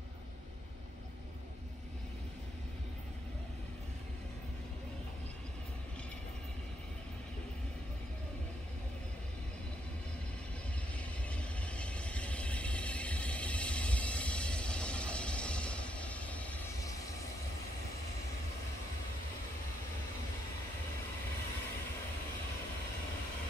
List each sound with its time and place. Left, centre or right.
11.2 s vehicle: centre